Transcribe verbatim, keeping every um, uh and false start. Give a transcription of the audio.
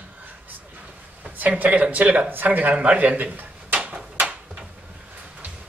생태계 전체를 상징하는 말이 land입니다.